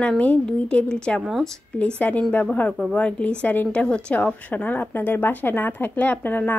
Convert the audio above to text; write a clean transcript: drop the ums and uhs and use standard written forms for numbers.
আমি 2 টেবিল চামচ গ্লিসারিন ব্যবহার করব। আর গ্লিসারিনটা হচ্ছে অপশনাল, আপনাদের বাসায় না থাকলে আপনারা না